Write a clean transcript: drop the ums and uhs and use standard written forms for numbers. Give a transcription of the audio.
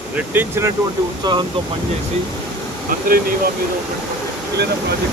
రెట్టించినటువంటి ఉత్సాహంతో పనిచేసి హంద్రీ నీవా మీద ఉన్నటువంటి మిగిలిన ప్రాజెక్టు.